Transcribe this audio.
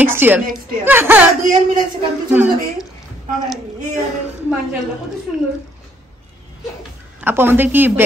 Next year. Next year. 2 ইয়ার মিলাইছে, কারণ তুই চলে যাবি। মাশাআল্লাহ, কত সুন্দর। আপু, আমাদের কি?